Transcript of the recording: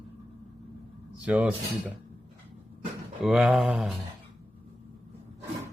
좋습니다. 우와.